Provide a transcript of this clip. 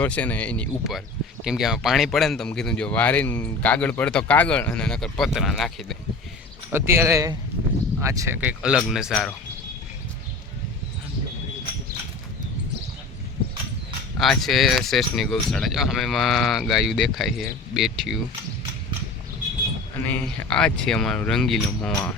છે ને એની ઉપર, કેમ કે આમાં પાણી પડે ને તો મેં કીધું જો વારીને કાગળ પડે તો કાગળ અને નકર પતરા નાખી દે. અત્યારે આ છે કંઈક અલગ નજારો. આ છે શેઠની ગૌશાળા. જો હમેમાં ગાયું દેખાય છે બેઠ્યું. અને આ છે અમારું રંગીલો મોવાણ.